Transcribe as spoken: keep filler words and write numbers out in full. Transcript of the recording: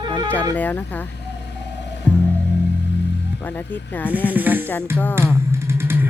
วันจันทร์แล้วนะคะ ค่ะ วันอาทิตย์หนาแน่นวันจันทร์ก็